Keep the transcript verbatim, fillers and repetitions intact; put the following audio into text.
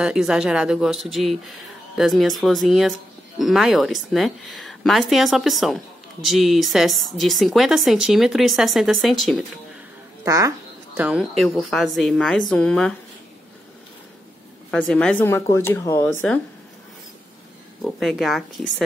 Exagerada, eu gosto de, das minhas florzinhas maiores, né? Mas tem essa opção de, de cinquenta centímetros e sessenta centímetros, tá? Então, eu vou fazer mais uma, fazer mais uma cor de rosa. Vou pegar aqui.